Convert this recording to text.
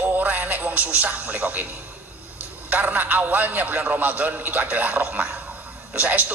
Ora enek wong susah mulai kok ini. Karena awalnya bulan Ramadan itu adalah rahmah. Saya.